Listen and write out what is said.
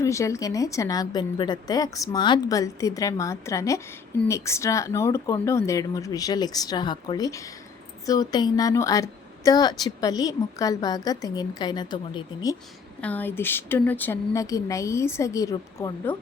ವಿಷಲ್ಗೆ ಚೆನ್ನಾಗಿ ಬೆಂದ್ಬಿಡುತ್ತೆ. ಅಕಸ್ಮಾತ್ ಬಲ್ತಿದ್ರೆ ಮಾತ್ರನೇ ಇನ್ನು ಎಕ್ಸ್ಟ್ರಾ ನೋಡಿಕೊಂಡು ಒಂದು 2-3 ವಿಷಲ್ ಎಕ್ಸ್ಟ್ರಾ ಹಾಕ್ಕೊಳ್ಳಿ. ಸೊ ನಾನು ಅರ್ಧ ಚಿಪ್ಪಲ್ಲಿ ಮುಕ್ಕಾಲು ಭಾಗ ತೆಂಗಿನಕಾಯಿನ ತೊಗೊಂಡಿದ್ದೀನಿ. ಇದಿಷ್ಟನ್ನು ಚೆನ್ನಾಗಿ ನೈಸಾಗಿ ರುಬ್ಕೊಂಡು.